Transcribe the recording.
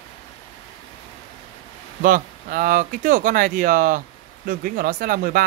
Vâng, kích thước của con này thì đường kính của nó sẽ là 13.